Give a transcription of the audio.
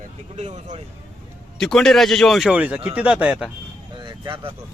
तिकोंडी राजाची वंशावळीचा. किती दात आहे आता? चार दात.